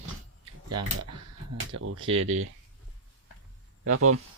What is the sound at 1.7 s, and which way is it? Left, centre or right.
Speech, right.